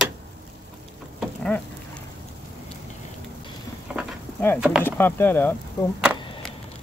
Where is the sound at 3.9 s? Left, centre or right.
Centre.